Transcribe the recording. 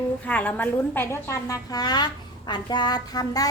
ดูค่ะ เรามาลุ้นไปด้วยกันนะคะป่านจะทำได้